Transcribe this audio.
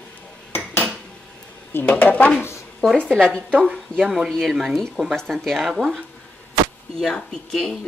Y lo tapamos. Por este ladito ya molí el maní con bastante agua. Ya piqué.